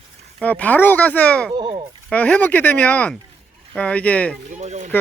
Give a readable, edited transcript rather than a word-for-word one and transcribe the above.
바로 가서 해먹게 되면 이게.